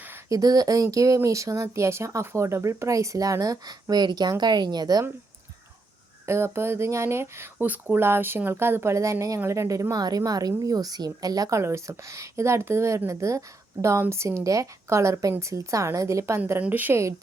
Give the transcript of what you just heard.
ഇത് എനിക്ക് മീഷോന്ന് അത്യാവശ്യം അഫോർഡബിൾ പ്രൈസിലാണ് മേടിക്കാൻ കഴിഞ്ഞത്. അപ്പോൾ ഇത് ഞാൻ സ്കൂൾ ആവശ്യങ്ങൾക്ക് അതുപോലെ തന്നെ ഞങ്ങൾ രണ്ടുപേരും മാറി മാറിയും യൂസ് ചെയ്യും എല്ലാ കളേഴ്സും. ഇത് അടുത്തത് വരുന്നത് ഡോംസിന്റെ കളർ പെൻസിൽസാണ്. ഇതിൽ 12 ഷെയ്ഡ്സ്.